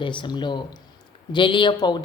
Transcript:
దేశంలో జలీయ.